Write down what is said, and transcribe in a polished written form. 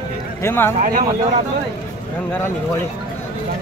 हे काय नाव म्हणलं बरं आपलं? गंगाराम हिवाळे.